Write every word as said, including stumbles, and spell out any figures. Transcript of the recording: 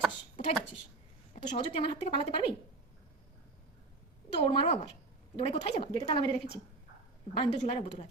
কোথায় যাচ্ছিস? এত সহজে তুই আমার হাত থেকে পালাতে পারবি? দৌড় মারো আবার। দৌড়ে কোথায় যাবা? গেটে তালা মেরে রেখেছি, বান্ধ ঝুলা রাখবো তোরা।